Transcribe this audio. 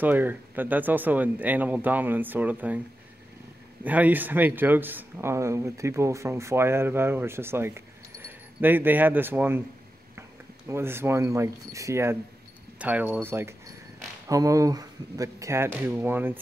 Sawyer, but that's also an animal dominance sort of thing. I used to make jokes with people from Foyet about it, where it's just like, they had this one like she had title was like Homo the cat who wanted